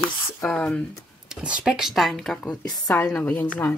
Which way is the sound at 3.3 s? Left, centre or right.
Left.